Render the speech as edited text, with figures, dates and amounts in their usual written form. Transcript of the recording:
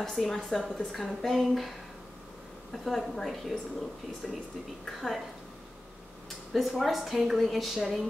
I see myself with this kind of bang. I feel like right here is a little piece that needs to be cut. But as far as tangling and shedding,